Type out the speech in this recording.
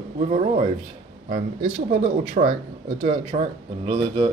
We've arrived, and it's up a little track, a dirt track, another dirt